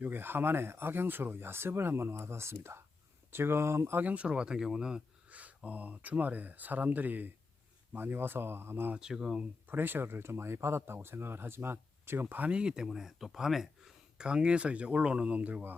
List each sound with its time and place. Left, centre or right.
0.0 s speech: right
4.0 s speech: right
5.3 s speech: right
9.0 s speech: centre
9.6 s speech: right
12.5 s speech: centre; by 15.8 s right